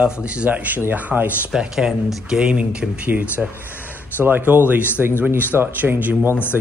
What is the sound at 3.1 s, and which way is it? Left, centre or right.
Speech, right.